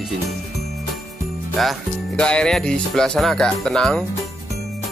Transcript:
Di sini. Nah, itu airnya di sebelah sana agak tenang.